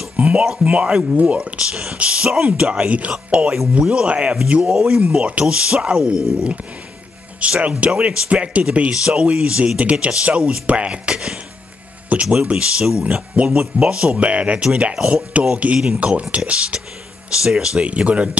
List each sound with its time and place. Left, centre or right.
0.1 s speech: centre
4.7 s speech: centre
5.1 s speech: right